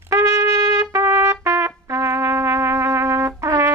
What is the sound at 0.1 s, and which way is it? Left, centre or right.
Trumpet, right.